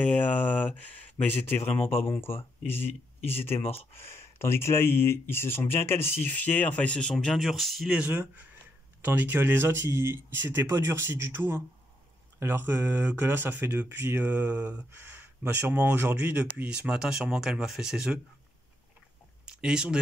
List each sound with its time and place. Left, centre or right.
0.0 s speech: left
1.5 s speech: left
6.3 s speech: left
7.2 s speech: centre
8.1 s speech: right
14.9 s speech: right
15.7 s speech: right; by 18.2 s centre
19.4 s speech: centre